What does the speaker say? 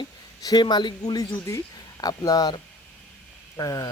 সেই মালিকগুলি যদি আপনার